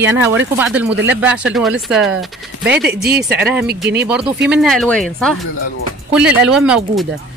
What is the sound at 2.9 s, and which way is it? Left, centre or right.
Speech, right.